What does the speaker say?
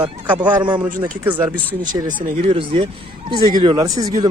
Kapı parmağımın ucundaki kızlar biz suyun içerisine giriyoruz diye bize gülüyorlar. Siz gülün.